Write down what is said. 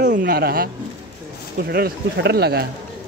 Room ना रहा, कुछ शटर लगा।